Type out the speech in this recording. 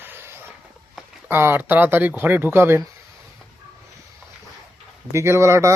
আর তাড়াতাড়ি ঘরে ঢুকাবেন। বিকেলবেলাটা।